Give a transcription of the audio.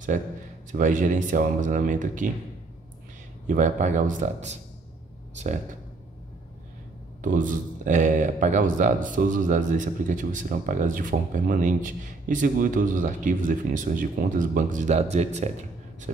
Certo? Você vai gerenciar o armazenamento aqui e vai apagar os dados, certo? Apagar os dados, todos os dados desse aplicativo serão apagados de forma permanente. Isso inclui todos os arquivos, definições de contas, bancos de dados e etc.